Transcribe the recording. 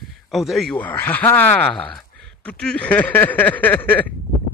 Oh, there you are. Ha ha!